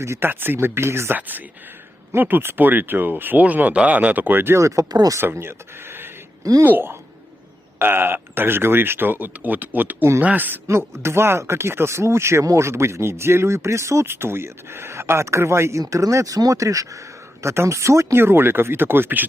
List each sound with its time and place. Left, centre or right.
0.0 s speech: right
0.3 s speech: right
1.1 s speech: right
4.5 s speech: right
5.2 s speech: right
10.7 s speech: right
15.8 s speech: right
18.2 s speech: right